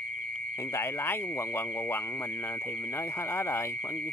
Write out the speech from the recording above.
Hiện tại lái cũng quằn quằn quằn quằn mình thì mình nói hết ếch rồi.